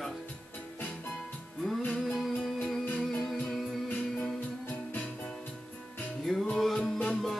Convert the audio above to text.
You are my.